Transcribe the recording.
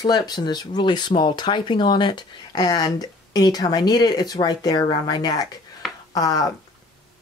Slips and this really small typing on it, and anytime I need it, it's right there around my neck.